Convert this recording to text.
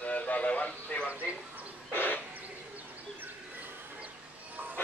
Bravo 1, C1 10.